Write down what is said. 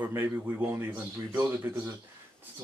Or maybe we won't even rebuild it because it's